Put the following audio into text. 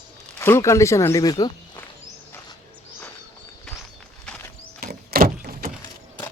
Full condition అండి మీకు.